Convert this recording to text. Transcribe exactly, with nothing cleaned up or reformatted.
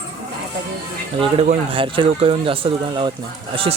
म्हणजे इकडे कोण बाहेरचे लोक येऊन जास्त दुकान लावत नाही अशी.